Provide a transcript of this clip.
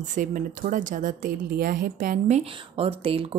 से मैंने थोड़ा ज़्यादा तेल लिया है पैन में और तेल को।